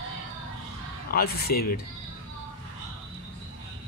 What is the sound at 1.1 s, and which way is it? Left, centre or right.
Speech, left.